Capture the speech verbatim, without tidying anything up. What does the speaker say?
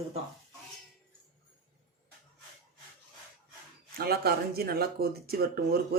தான் நல்லா கரைஞ்சி நல்லா கொதிச்சு வரட்டும். ஒரு கொதி.